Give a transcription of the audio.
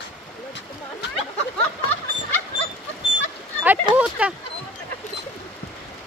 Ay, puta!